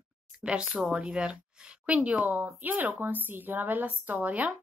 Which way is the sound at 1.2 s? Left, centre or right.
Centre.